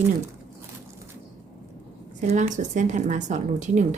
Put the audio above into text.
1 เส้นล่างสุดเส้นถัดมาสอดรูที่ 1